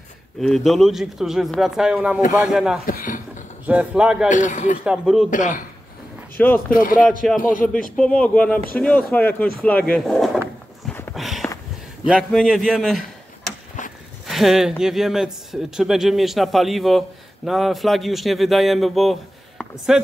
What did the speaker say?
Do ludzi, którzy zwracają nam uwagę na, że flaga jest gdzieś tam brudna. Siostro, bracie, a może byś pomogła nam, przyniosła jakąś flagę. Jak my nie wiemy, czy będziemy mieć na paliwo, na flagi już nie wydajemy, bo set.